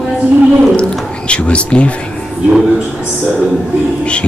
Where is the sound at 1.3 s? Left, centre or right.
Left.